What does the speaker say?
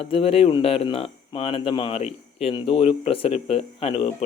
അതുവരെ ഉണ്ടായിരുന്ന മാന്യത മാറി എന്തോ ഒരു പ്രസരിപ്പ് അനുഭവപ്പെട്ടു.